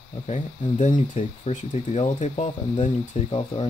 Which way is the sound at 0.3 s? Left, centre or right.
Left.